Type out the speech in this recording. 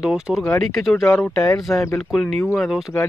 दोस्तों। और गाड़ी के जो चारों टायर्स हैं बिल्कुल न्यू हैं दोस्त। गाड़ी।